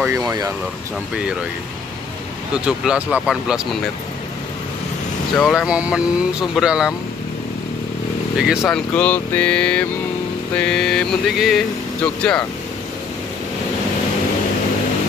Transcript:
Iki mau ya, Lur, jam piro iki? 17.18 menit. Saya oleh momen sumber alam. Iki Sangul tim endi iki? Jogja.